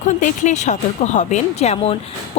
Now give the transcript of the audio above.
দেখলে সতর্ক হবেন, যেমন।